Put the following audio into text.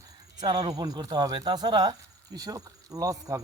চারা রোপণ করতে হবে, তাছাড়া কৃষক লস খাবে।